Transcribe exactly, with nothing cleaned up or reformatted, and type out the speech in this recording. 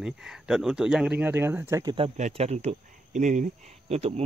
Dan untuk yang ringan-ringan saja kita belajar untuk ini ini untuk.